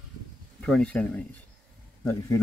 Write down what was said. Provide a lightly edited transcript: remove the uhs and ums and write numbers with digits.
20 centimetres. If you